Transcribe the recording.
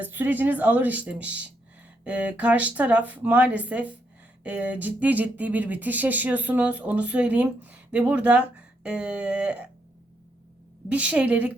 Süreciniz ağır işlemiş. Karşı taraf maalesef ciddi ciddi bir bitiş yaşıyorsunuz. Onu söyleyeyim. Ve burada bir şeyleri